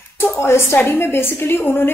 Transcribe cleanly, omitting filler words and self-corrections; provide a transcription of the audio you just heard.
तो स्टडी में बेसिकली उन्होंने